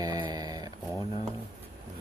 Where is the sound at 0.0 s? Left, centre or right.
Centre.